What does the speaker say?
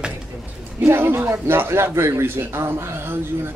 You gotta give me more No, not very recent. I hugged you and I.